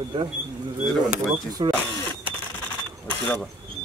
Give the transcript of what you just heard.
Era wano bajje. Okiraba.